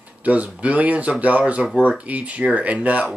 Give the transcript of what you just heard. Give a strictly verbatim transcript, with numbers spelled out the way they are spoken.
Does billions of dollars of work each year, and not